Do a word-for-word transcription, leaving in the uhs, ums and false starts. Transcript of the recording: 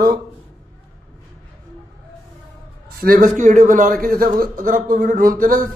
Syllabus की video बना रखी है। जैसे अगर आपको वीडियो ढूंढते हैं ना।